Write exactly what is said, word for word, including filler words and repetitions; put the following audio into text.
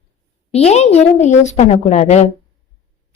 ஏன் இரும்பு யூஸ் பண்ணக்கூடாது?